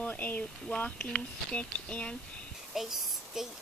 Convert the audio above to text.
A walking stick and a state.